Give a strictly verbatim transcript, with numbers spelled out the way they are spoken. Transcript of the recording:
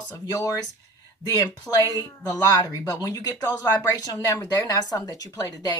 Of yours, then play the lottery. But when you get those vibrational numbers, they're not something that you play today.